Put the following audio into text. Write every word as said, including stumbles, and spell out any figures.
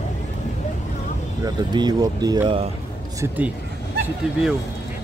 We got the view of the uh, city, city view.